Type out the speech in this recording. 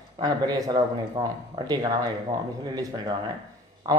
நாங்கள் பெரிய செலவு பண்ணியிருக்கோம், வட்டி கடன் வாங்கியிருக்கோம் அப்படின்னு சொல்லி ரிலீஸ் பண்ணிவிடுவாங்க. அவங்க.